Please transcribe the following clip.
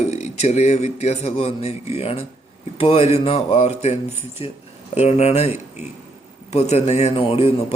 ചെറിയ വ്യത്യാസമൊക്കെ വന്നിരിക്കുകയാണ് ഇപ്പോൾ വരുന്ന വാർത്ത അനുസരിച്ച്. അതുകൊണ്ടാണ് ഇപ്പോൾ തന്നെ ഞാൻ ഓടി വന്ന്.